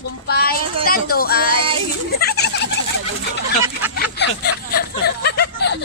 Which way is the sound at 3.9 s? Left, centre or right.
Left.